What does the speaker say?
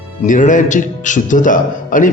निर्णयांची शुद्धता आणि.